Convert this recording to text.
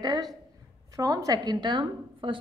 From second term, first.